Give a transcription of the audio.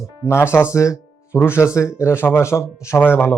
Nurse আছে, পুরুষ আছে, এরা সবাই ভালো।